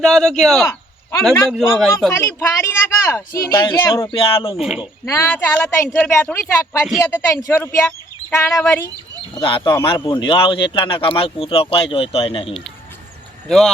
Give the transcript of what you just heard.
તો કયો. આમ લગભગ જો ખાલી પગ. આમ ખાલી ફાડી નાખો શીની જેમ. 300 રૂપિયા આલું હું તો. ના ચાલે, 300 રૂપિયા થોડી શાકભાજી હતી, 300 રૂપિયા તાણા વરી. આ તો અમારે ભૂંડિયો આવે છે એટલા ના, અમારે કૂતરો કોઈ જોઈતોય નહીં. જો.